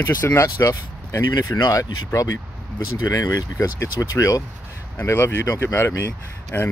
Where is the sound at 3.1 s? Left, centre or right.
Left.